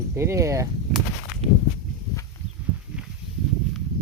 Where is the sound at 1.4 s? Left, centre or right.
Right.